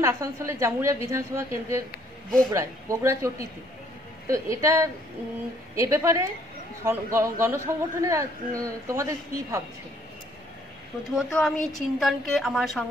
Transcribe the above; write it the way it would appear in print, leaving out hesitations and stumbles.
আসানসোলের জামুরিয়া বিধানসভা কেন্দ্রের বগুড়া চটিতে, তো এটা এ ব্যাপারে গণসংগঠনের তোমাদের কি ভাবছো? প্রথমত আমি চিন্তনকে আমার